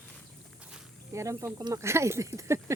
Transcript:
Meron pong kumakain dito.